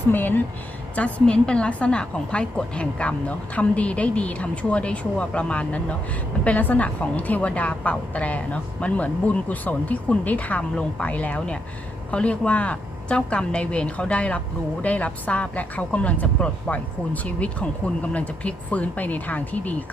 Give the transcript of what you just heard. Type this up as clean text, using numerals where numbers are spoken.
Judgment เป็นลักษณะของไพ่กฎแห่งกรรมเนาะทำดีได้ดีทำชั่วได้ชั่วประมาณนั้นเนาะมันเป็นลักษณะของเทวดาเป่าแตรเนาะมันเหมือนบุญกุศลที่คุณได้ทำลงไปแล้วเนี่ยเขาเรียกว่าเจ้ากรรมนายเวรเขาได้รับรู้ได้รับทราบ และเขากำลังจะปลดปล่อยคุณชีวิตของคุณกำลังจะพลิกฟื้นไปในทางที่ดี